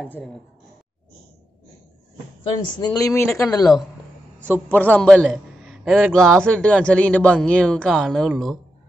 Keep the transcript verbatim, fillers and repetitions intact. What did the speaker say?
Friends, നിങ്ങൾ ഈ മീനെ കണ്ടല്ലോ, സൂപ്പർ സംഭവമല്ലേ? ഗ്ലാസ് ഇട്ട് കാണിച്ചാൽ ഇതിന്റെ ഭംഗി ഞങ്ങൾ കാണുകയുള്ളൂ.